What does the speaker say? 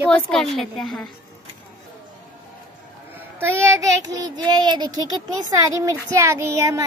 Post कर लेते हैं। तो ये देख लीजिए, ये देखिए कितनी सारी मिर्चें आ गई है।